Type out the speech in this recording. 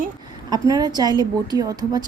আপনারা চাইলে বটি অথবা